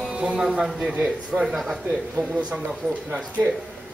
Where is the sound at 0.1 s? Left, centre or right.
Right.